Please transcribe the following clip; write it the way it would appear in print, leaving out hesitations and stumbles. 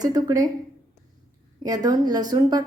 तुकडे, या 2 लसूण.